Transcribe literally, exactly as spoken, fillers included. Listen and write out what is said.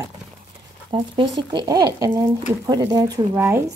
That's basically it. And then you put it there to rise.